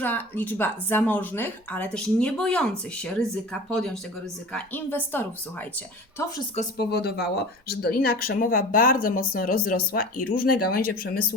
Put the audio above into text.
Liczba zamożnych, ale też nie bojących się ryzyka, podjąć tego ryzyka inwestorów, słuchajcie. To wszystko spowodowało, że Dolina Krzemowa bardzo mocno rozrosła i różne gałęzie przemysłu.